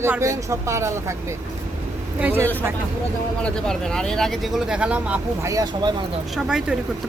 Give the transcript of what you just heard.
পারবেন। দেখবেন সব পাড় আলা থাকবে। এই যে এটা দেখেন। পুরো জামা বানাতে পারবেন। আর এর আগে যেগুলো দেখালাম আপু ভাইয়া সবাই বানাতে পারবেন, সবাই তৈরি করতে।